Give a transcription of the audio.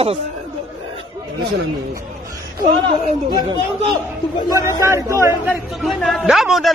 Diamond.